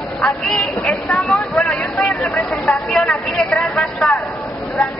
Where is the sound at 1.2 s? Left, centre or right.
Centre.